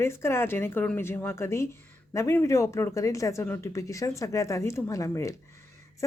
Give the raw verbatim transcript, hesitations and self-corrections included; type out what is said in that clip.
Press करा, जेणेकरून मी जेव्हा कधी नवीन व्हिडिओ अपलोड करेल त्याचं नोटिफिकेशन सगळ्यात आधी तुम्हाला मिळेल.